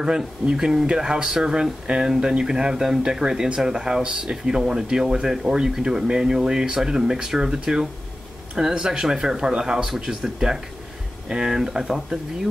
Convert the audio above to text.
You can get a house servant, and then you can have them decorate the inside of the house if you don't want to deal with it, or you can do it manually. So I did a mixture of the two. And then this is actually my favorite part of the house, which is the deck. And I thought the view